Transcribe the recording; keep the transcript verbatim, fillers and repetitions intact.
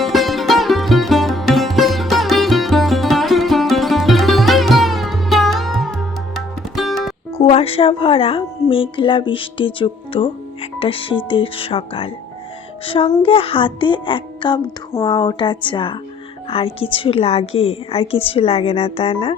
কুয়াশা ভরা মেঘলা বৃষ্টিযুক্ত একটা শীতের সকাল, সঙ্গে হাতে এক কাপ ধোঁয়া ওঠা চা। আর কিছু লাগে? আর কিছু লাগে না, তাই না?